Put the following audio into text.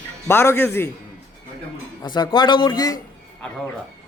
12 KG. আচ্ছা, কয়টা মুরগি? 18টা।